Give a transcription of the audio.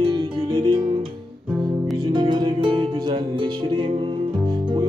Gülerim, yüzünü göre göre güzelleşirim. Bu